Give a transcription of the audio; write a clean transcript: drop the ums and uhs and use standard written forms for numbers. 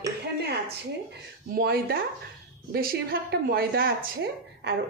এখানে আছে ময়দা, বেশিরভাগটা ময়দা আছে, আর